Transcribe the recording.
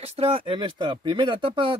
Extra en esta primera etapa.